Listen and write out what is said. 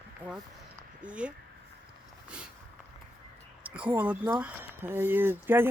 От. І холодно. 5.